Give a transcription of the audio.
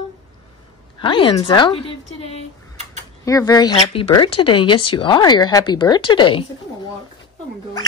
Hi, Enzo. Talkative today. You're a very happy bird today. Yes, you are. You're a happy bird today. He's like, I'm gonna walk. I'm gonna go.